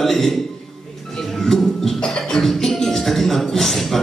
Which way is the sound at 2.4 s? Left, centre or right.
Centre.